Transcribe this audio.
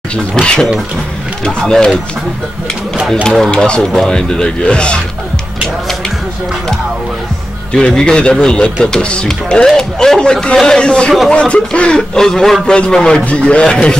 Has become. It's nuts. There's more muscle behind it, I guess. Dude, have you guys ever looked up a super... Oh! Oh, my DIs! What? I was more impressed by my DI.